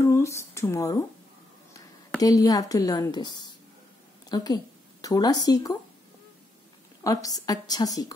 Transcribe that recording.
Rules tomorrow till you have to learn this. Okay, थोड़ा सीखो और अच्छा सीखो।